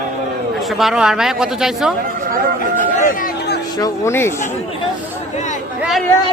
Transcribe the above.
112। আর ভাইয়া কত চাইছো? 119।